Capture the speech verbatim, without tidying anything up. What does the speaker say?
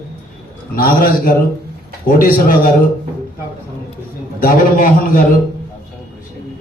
నాగరాజు గారు, కోటేశ్వరరావు గారు, ధవల మోహన్ గారు.